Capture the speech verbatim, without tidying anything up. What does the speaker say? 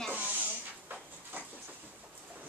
No.